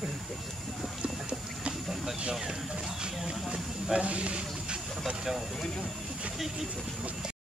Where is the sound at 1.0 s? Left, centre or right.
Right.